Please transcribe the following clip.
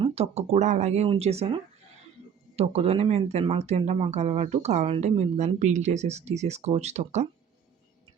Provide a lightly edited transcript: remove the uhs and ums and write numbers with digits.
తొక్క కూడా అలాగే ఉంచేసాను. తొక్కతోనే మాకు తినడం మాకు అలవాటు. కావాలంటే మీరు దాన్ని పీల్ చేసేసి తీసేసుకోవచ్చు తొక్క.